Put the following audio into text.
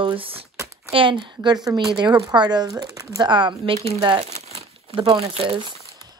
And good for me, they were part of the making the bonuses.